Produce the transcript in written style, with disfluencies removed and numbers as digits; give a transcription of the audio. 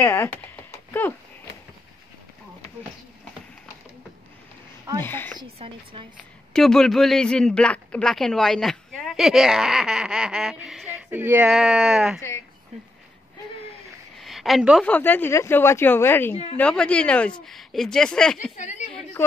Yeah. Go. Oh, it's actually sunny. It's nice. Two bulbulis in black and white now. Yeah. Yeah. And both of them didn't know what you're wearing. Yeah. Nobody knows. It's just.